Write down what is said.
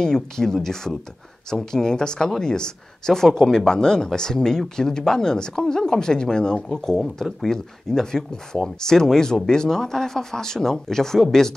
Meio quilo de fruta. São 500 calorias. Se eu for comer banana, vai ser meio quilo de banana. Você não come isso aí de manhã, não? Eu como, tranquilo. Ainda fico com fome. Ser um ex-obeso não é uma tarefa fácil, não. Eu já fui obeso.